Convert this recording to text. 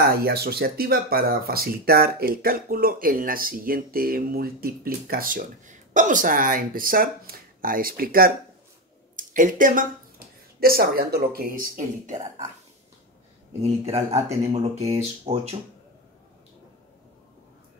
Y asociativa para facilitar el cálculo en la siguiente multiplicación. Vamos a empezar a explicar el tema desarrollando lo que es el literal A. En el literal A tenemos lo que es 8.